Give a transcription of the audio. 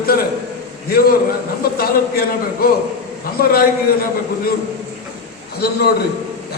ನೀವು ನಮ್ಮ ತಾಲೂಕಿಗೆ ಏನಾಗಬೇಕು, ನಮ್ಮ ರಾಜ್ಯಕ್ಕೆ ಏನಾಗಬೇಕು, ನೀವು ಅದನ್ನು ನೋಡ್ರಿ.